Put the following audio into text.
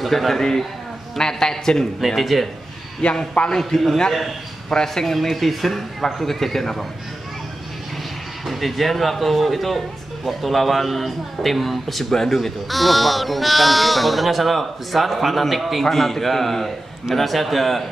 Juga dari netizen. Netizen. Ya. Yang paling diingat pressing netizen waktu kejadian apa? Netizen waktu itu, waktu lawan tim Persib Bandung itu. Wah, waktu kan supporternya sana besar, fanatik tinggi. Fanatik ya. Tinggi. Karena saya ada.